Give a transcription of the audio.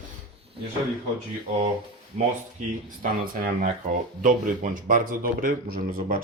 Jeżeli chodzi o mostki, stan oceniam jako dobry bądź bardzo dobry. Możemy zobaczyć.